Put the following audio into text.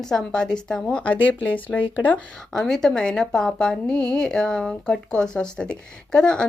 సంపాదిస్తామో అదే ప్లేస్లో ఇక్కడ అమితమైన పాపాన్ని కట్టుకోవాల్సి వస్తుంది కదా.